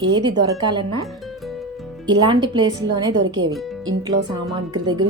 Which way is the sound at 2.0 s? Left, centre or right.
Centre.